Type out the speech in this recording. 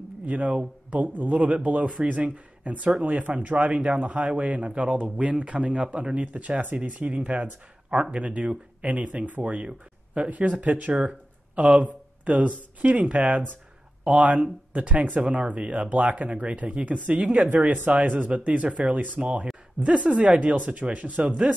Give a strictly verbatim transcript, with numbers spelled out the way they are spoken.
you know, a little bit below freezing. And certainly if I'm driving down the highway and I've got all the wind coming up underneath the chassis, these heating pads aren't gonna do anything for you. Uh, here's a picture of those heating pads on the tanks of an R V, a black and a gray tank. You can see, you can get various sizes, but these are fairly small here. This is the ideal situation. So this